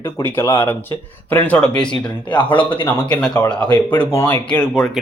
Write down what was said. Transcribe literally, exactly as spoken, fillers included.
குடிக்கலாம் ஆரம்பிச்சு ஃப்ரெண்ட்ஸோட பேசிக்கிட்டு இருந்துட்டு அவளை பற்றி நமக்கு என்ன கவலை, அவள் எப்படி போனோம் எக்கேடு போ.